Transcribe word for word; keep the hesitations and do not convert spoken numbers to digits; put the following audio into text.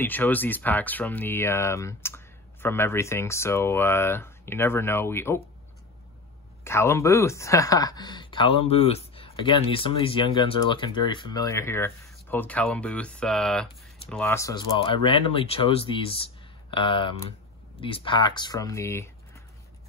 Chose these packs from the um, from everything, so uh, you never know. We oh, Callum Booth, Callum Booth. Again, these some of these young guns are looking very familiar here. Pulled Callum Booth uh, in the last one as well. I randomly chose these um, these packs from the.